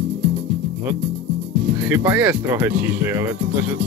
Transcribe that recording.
No, chyba jest trochę ciszej, ale to też.